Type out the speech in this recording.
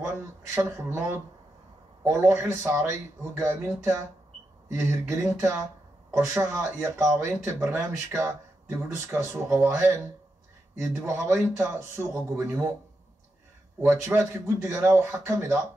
Shan xubnood oo loo xil saaray hogaaminta iyo hirgelinta qorshaha iyo qaabeynta barnaamijka dibudhiska suuqa Waaheen iyo dib u habeynta suuqa Gobonimo. Waajibaadka guddigana waxaa ka mid a.